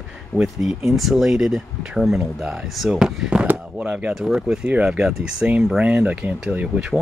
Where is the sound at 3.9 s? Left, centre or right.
Centre.